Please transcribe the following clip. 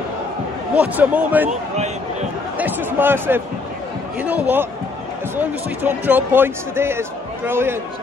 What a moment. This is massive. You know what? As long as we don't drop points today, it's brilliant.